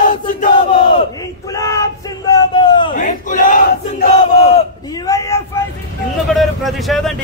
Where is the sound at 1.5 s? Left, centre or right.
Centre.